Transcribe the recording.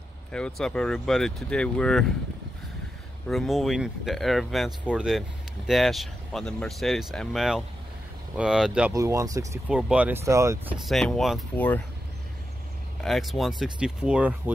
Hey, what's up everybody? Today we're removing the air vents for the dash on the Mercedes ML W164 body style. It's the same one for X164.